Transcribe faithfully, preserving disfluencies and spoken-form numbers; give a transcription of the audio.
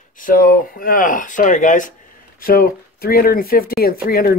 So, ah, sorry guys. So three hundred fifty and three hundred.